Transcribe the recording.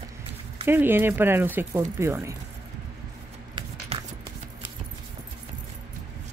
¿Qué viene para los escorpiones?